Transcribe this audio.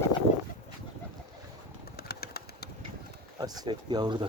Sinek yavru da.